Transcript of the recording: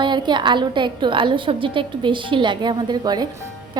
আর কি আলু সবজিটা একটু বেশি লাগে আমাদের ঘরে।